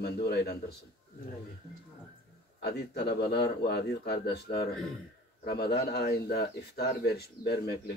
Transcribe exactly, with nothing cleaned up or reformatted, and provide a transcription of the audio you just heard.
Mendur aylandırsın. Aziz talabalar ve aziz kardeşler, Ramazan ayında iftar vermeklik.